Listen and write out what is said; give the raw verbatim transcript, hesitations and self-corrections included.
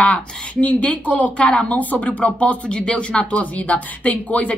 Ninguém colocar a mão sobre o propósito de Deus na tua vida. Tem coisa